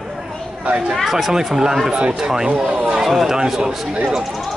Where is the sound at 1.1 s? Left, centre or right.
Centre.